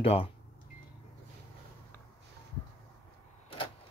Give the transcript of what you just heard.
Da.